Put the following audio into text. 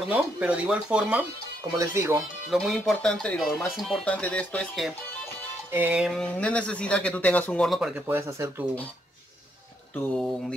Pero de igual forma, como les digo, lo muy importante y lo más importante de esto es que no es necesidad que tú tengas un horno para que puedas hacer tu